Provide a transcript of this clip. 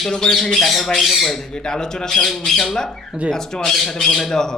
করে থাকি, ঢাকার বাইরেও করে থাকি। এটা আলোচনার সাথে ইনশাল্লাহ কাস্টমারদের সাথে বলে দেওয়া হবে।